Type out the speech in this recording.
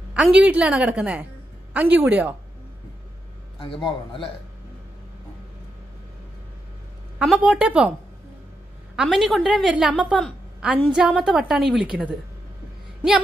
അങ്കി വീട്ടിലാണോ കിടക്കുന്നേ? അങ്കി കൂടിയോ? അങ്കി മോളാണോ അല്ലേ? അമ്മ പോട്ടെ ഇപ്പം. അമ്മ ഇനി കൊണ്ടുവരാൻ വരില്ല. അമ്മ ഇപ്പം അഞ്ചാമത്തെ വട്ടാണ് ഈ വിളിക്കുന്നത്. ഇനി.